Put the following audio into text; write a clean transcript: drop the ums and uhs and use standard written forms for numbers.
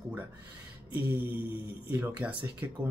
Cura. Y lo que hace es que con